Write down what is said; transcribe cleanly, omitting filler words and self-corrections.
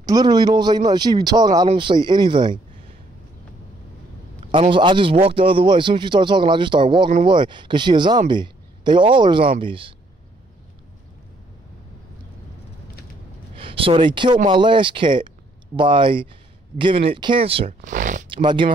Literally don't say nothing. She be talking, I don't say anything. I just walk the other way. As soon as she starts talking, I just start walking away. Because she a zombie. They all are zombies. So they killed my last cat by giving it cancer. By giving